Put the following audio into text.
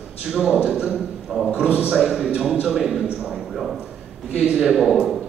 지금은 어쨌든 growth cycle이 정점에 있는 상황이고요. 이게 이제 뭐